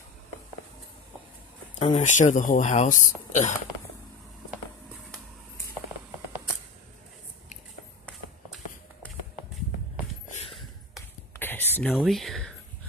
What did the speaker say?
I'm gonna show the whole house. Ugh. Okay, snowy.